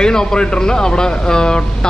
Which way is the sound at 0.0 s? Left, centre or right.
Centre.